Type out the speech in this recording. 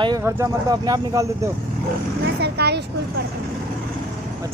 का खर्चा मतलब अपने आप निकाल देते हो? मैं सरकारी स्कूल पढ़ता हूँ।